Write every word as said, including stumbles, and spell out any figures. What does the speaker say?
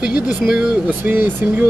Їду з моєю своєю сім'єю.